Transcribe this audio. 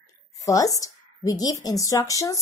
First, we give instructions